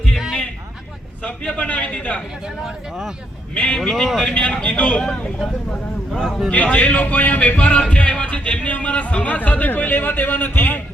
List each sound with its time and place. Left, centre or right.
1.2 s music: left
2.6 s speech: centre
3.5 s music: centre
3.8 s speech: centre
4.2 s music: centre
6.5 s music: left